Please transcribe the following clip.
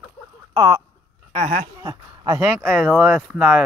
I think there's a lot of snow.